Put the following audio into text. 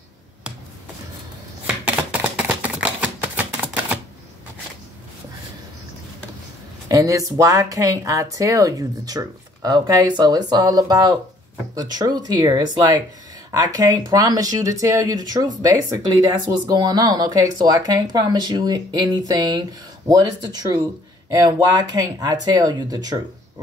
And it's why can't I tell you the truth? Okay, so it's all about the truth here. It's like, I can't promise you to tell you the truth. Basically, that's what's going on. Okay, so I can't promise you anything. What is the truth? And why can't I tell you the truth?